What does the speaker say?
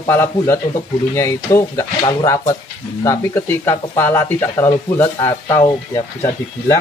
Kepala bulat untuk bulunya itu nggak terlalu rapat. Tapi ketika kepala tidak terlalu bulat atau ya bisa dibilang.